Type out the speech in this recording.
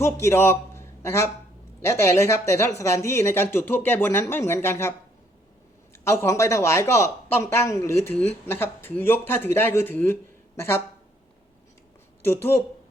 ธูปกี่ดอกนะครับ แล้วแต่เลยครับ แต่ถ้าสถานที่ในการจุดธูปแก้บนนั้นไม่เหมือนกันครับ เอาของไปถวายก็ต้องตั้งหรือถือนะครับ ถือยกถ้าถือได้คือถือนะครับ จุดธูป